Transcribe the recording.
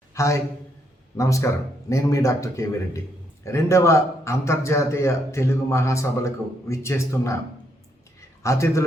Hi, నమస్కారం. నేను మీ doctor KV Reddy. రెండవ అంతర్జాతీయ తెలుగు మహాసభలకు విచ్చేస్తున్న అతిథుల.